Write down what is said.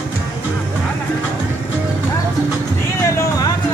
Dígelo, habla.